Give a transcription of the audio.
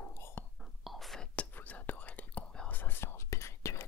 En fait, vous adorez les conversations spirituelles.